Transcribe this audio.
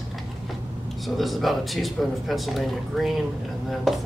So this is about a teaspoon of Pennsylvania green, and then